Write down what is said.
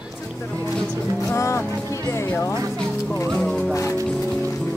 うん、綺麗よ、紅葉が。